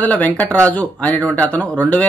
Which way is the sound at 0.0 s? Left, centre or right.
Left.